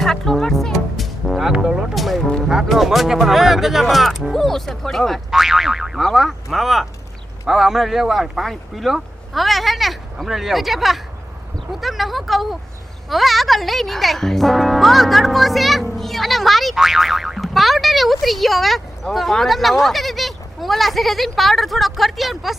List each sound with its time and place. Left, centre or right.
0.0 s speech: centre